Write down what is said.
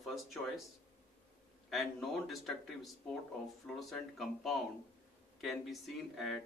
First choice, and non-destructive spot of fluorescent compound can be seen at